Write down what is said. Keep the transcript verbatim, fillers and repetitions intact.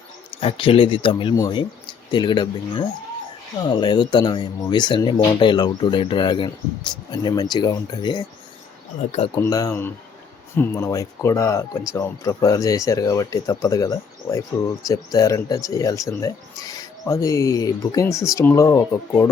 Actually ఇది Tamil movie, Telugu dubbing. లేదు, తన మూవీస్ అన్నీ బాగుంటాయి. Love today, dragon అన్నీ మంచిగా ఉంటాయి. అలా కాకుండా మన వైఫ్ కూడా కొంచెం ప్రిఫర్ చేశారు కాబట్టి తప్పదు కదా, వైఫ్ చెప్తారంటే చేయాల్సిందే. అది బుకింగ్ సిస్టంలో ఒక కోడ్.